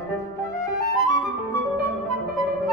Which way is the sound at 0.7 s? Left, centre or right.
Centre.